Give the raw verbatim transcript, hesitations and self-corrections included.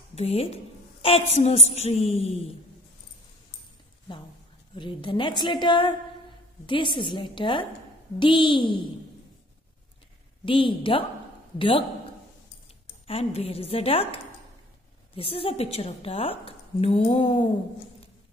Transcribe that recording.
With Xmas tree. Now read the next letter. This is letter D. D, duck, duck. And where is the duck? This is a picture of duck. No.